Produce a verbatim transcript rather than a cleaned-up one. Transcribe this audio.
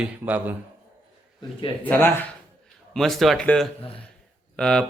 बाबा, चला, मस्त वाटलं. अं,